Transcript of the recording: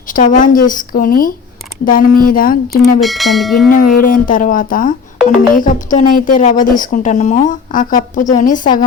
Stove on చేసుకొని దాని మీద గిన్నె పెట్టుకోండి. గిన్నె వేడైన తర్వాత మనం ఏ కప్పుతోనైతే రవ్వ తీసుకుంటున్నామో ఆ కప్పుతోని సగం.